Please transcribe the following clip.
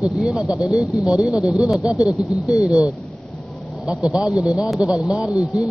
Tiema, Capelletti, Moreno, De Bruno, Cáceres y Quinteros. Vasco Fabio, Leonardo, Valmar, Luisín,